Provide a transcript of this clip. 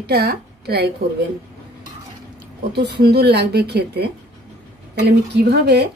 এটা ট্রাই করবেন, কত সুন্দর লাগবে খেতে। তাহলে আমি কিভাবে